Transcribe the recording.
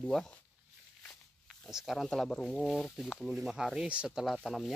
Sekarang telah berumur 75 hari setelah tanamnya.